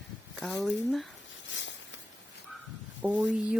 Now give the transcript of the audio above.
Калина. Ой.